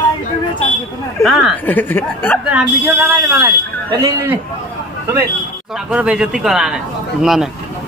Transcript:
ହଁ, ଭିଡିଓ ବନା ଦେ, ବନା ଦେ। ଲେ, ଲେ, ଲେ। ସୁମିତ, ତାଙ୍କର ବେଇଜ୍ଜତି କରା ନାଇଁ। ନା, ନାଇଁ।